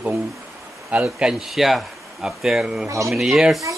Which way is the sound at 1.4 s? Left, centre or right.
Centre.